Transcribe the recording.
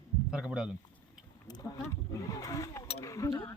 सारखं पुढे अजून.